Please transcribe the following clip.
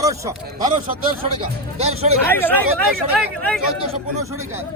1200, 1200, 1300 টাকা, 1300 টাকা, 1400 টাকা, 1400, 1500 টাকা।